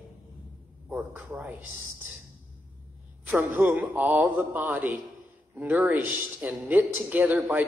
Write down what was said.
Or Christ, from whom all the body, nourished and knit together by